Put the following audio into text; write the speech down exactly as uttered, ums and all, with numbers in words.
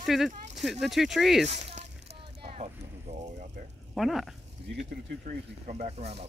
Through the two, the two trees. Oh, you can go all the way out there. Why not? If you get to the two trees, you can come back around. I'll